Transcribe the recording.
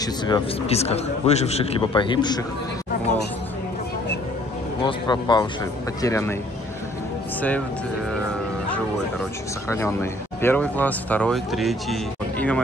Ищет себя в списках выживших либо погибших. Lost. Lost пропавший, потерянный. Saved, живой, короче, сохраненный. Первый класс, второй, третий. Имя.